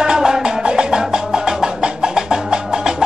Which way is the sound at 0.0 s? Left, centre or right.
Right.